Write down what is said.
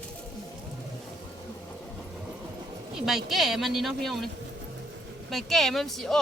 นี่ใบแก่มันนี่เนาะพี่น้องนี่ ใบแก่มันสิอ